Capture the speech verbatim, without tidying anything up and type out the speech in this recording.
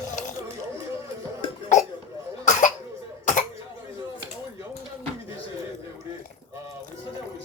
우리 저 겨울 영감님이 되신 이제 우리 어, 우리 서장훈.